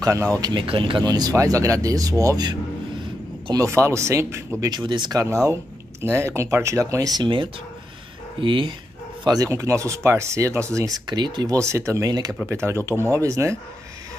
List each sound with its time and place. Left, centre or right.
0.0 s speech: right
0.4 s speech: right
1.0 s speech: right
1.3 s speech: right
3.5 s speech: right
4.6 s speech: right
5.2 s speech: right
8.4 s speech: right
9.2 s speech: right
9.5 s speech: right
10.9 s speech: right
11.5 s speech: right